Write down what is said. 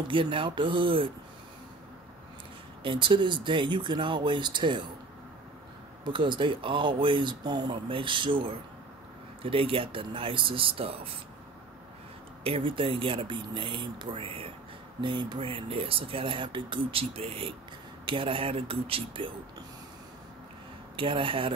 Getting out the hood. And to this day, you can always tell because they always want to make sure that they got the nicest stuff. Everything got to be name brand. Name brand this. I got to have the Gucci bag. Got to have the Gucci belt. Got to have